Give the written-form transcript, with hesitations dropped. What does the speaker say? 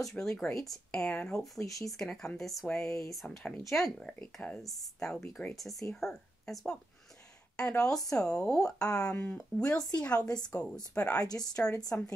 Was really great, and hopefully she's going to come this way sometime in January because that would be great to see her as well. And also, we'll see how this goes, but I just started something.